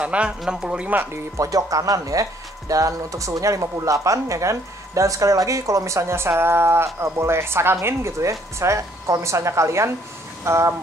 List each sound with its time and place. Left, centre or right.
0.0 s speech: centre
1.3 s speech: right